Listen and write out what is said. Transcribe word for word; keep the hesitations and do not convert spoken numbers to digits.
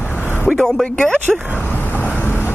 We gonna be Gucci.